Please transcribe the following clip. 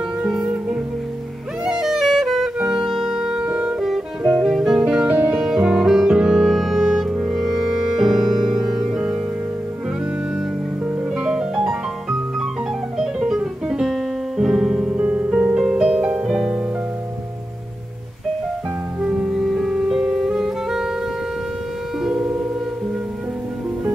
(no speech)